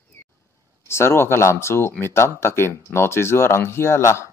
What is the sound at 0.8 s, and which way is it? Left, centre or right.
Speech, left.